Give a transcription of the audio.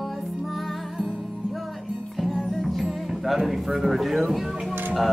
Without any further ado,